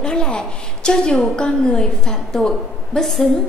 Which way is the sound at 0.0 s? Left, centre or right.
Centre.